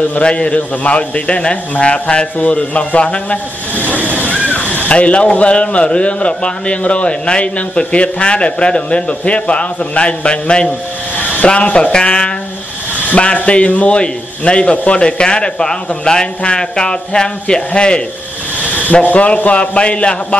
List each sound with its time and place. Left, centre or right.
0.2 s a man's voice: left
3.7 s a sound: left
4.1 s speech: left
19.0 s a man's voice: left